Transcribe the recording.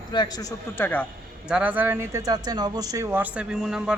170 টাকা। যারা যারা নিতে চাচ্ছেন অবশ্যই WhatsApp imo number.